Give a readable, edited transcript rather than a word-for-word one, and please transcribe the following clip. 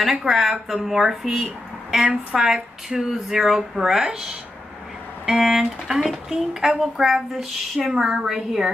I'm gonna grab the Morphe M520 brush, and I think I will grab this shimmer right here.